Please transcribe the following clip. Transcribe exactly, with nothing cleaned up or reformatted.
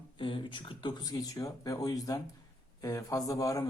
E, üçü kırk dokuz geçiyor ve o yüzden e, fazla bağıramıyorum.